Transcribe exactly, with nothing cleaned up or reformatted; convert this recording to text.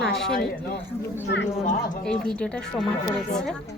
আসেনি। এই ভিডিওটা সোমা করেছে।